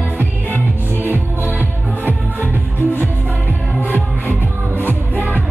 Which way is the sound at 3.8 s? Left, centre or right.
Left.